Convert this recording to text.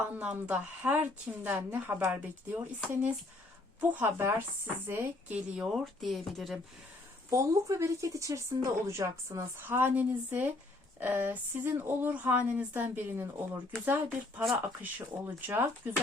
Anlamda her kimden ne haber bekliyor iseniz bu haber size geliyor diyebilirim. Bolluk ve bereket içerisinde olacaksınız. Hanenize sizin olur, hanenizden birinin olur. Güzel bir para akışı olacak. Güzel.